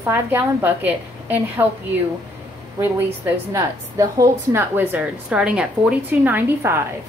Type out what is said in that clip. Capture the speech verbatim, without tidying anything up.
Five gallon bucket and help you release those nuts. The Holtz Nut Wizard, starting at forty-two ninety-five.